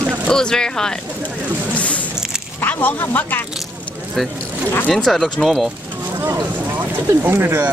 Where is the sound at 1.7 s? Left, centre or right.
Centre.